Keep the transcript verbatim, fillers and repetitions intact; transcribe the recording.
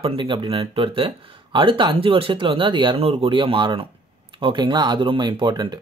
பண்ணுறீங்க அப்படின்னா நெட்ஒர்த்து அடுத்த அஞ்சு வருஷத்தில் வந்து அது இரநூறு கோடியாக மாறணும். ஓகேங்களா? அது ரொம்ப இம்பார்ட்டண்ட்டு.